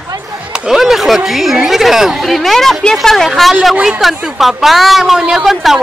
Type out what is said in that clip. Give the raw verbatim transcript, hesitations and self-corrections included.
Hola, Joaquín, mira. Tu primera fiesta de Halloween con tu papá. Hemos venido con tu